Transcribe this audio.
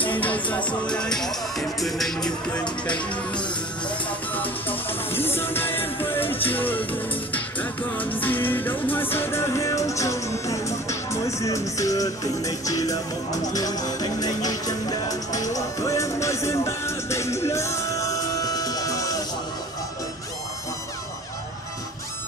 Nơi xa xôi ấy, em quên anh như quên cánh hoa. Nhưng sau này em quay trở về, ta còn gì đâu, hoa xưa đã héo trong tim. Mối duyên xưa tình này chỉ là mộng thôi, anh này như chẳng đã hứa, thôi em mối duyên ta tình lỡ.